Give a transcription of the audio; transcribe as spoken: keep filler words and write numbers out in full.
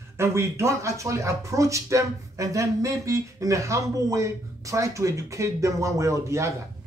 And we don't actually approach them and then maybe in a humble way try to educate them one way or the other.